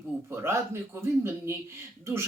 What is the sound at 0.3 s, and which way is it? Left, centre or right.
Speech, right.